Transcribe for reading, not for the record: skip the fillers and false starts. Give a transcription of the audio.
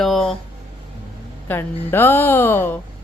കണ്ടോ?